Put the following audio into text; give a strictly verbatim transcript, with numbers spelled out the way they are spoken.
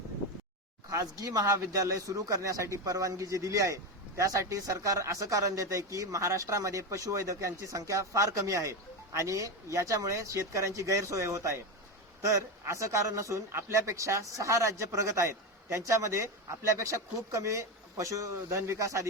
खाजगी महाविद्यालय सुरू करण्यासाठी परवानगी जी दिली आहे, त्यासाठी सरकार असं कारण देत आहे की महाराष्ट्रामध्ये पशुवैद्यकांची संख्या फार कमी आहे आणि याच्यामुळे शेतकऱ्यांची गैरसोय होत आहे. तर असं कारण नसून आपल्यापेक्षा सहा राज्य प्रगत आहेत, त्यांच्यामध्ये आपल्यापेक्षा खूप कमी पशुधन विकास.